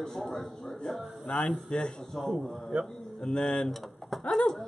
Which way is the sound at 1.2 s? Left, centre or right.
Left.